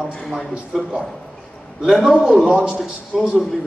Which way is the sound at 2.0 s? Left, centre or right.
Centre.